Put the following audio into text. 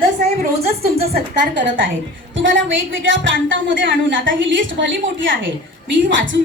साहेब रोजच तुमचा सत्कार करत आहेत. तुम्हाला वेगवेगळ्या प्रांतामध्ये आणून, आता ही लिस्ट भली मोठी आहे, मी वाचून.